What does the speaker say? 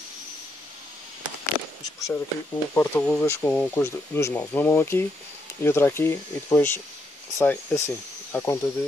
Vamos puxar aqui o porta-luvas com as duas mãos. Uma mão aqui e outra aqui, e depois sai assim, à conta de